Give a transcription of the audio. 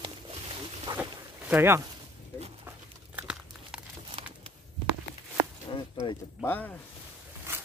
Kỹ không? Tôi chụp bá.